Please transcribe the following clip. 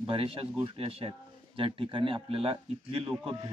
बऱ्याचशाच गोष्टी अशा आहेत ज्या ठिकाणी आपल्याला इथली लोकं.